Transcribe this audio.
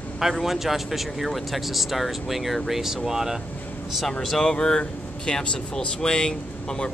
Hi everyone, Josh Fisher here with Texas Stars winger Ray Sawada. Summer's over, camp's in full swing. One more